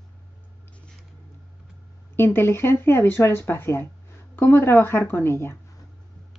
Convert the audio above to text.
Inteligencia visual espacial. ¿Cómo trabajar con ella?